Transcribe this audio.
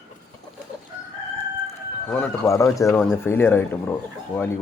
போனட்டு இப்போ அடை வச்சதில் கொஞ்சம் ஃபெயிலியர் ஆகிட்டு ப்ரோ. கோழி.